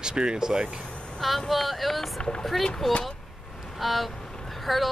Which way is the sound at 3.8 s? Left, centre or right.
Centre.